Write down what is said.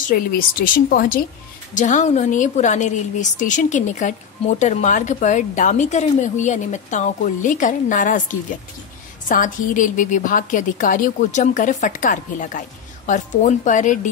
Railway station पहुंचे, जहां उन्होंने पुराने रेलवे स्टेशन के निकट मोटर मार्ग पर डामीकरण में हुई अनियमितताओं को लेकर नाराजगी व्यक्त की। साथ ही रेलवे विभाग के अधिकारियों को जमकर फटकार भी लगाई और फोन पर